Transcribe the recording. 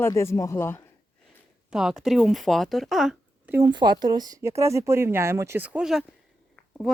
Де змогла. Так, тріумфатор. А, тріумфатор ось. Якраз і порівняємо, чи схожа.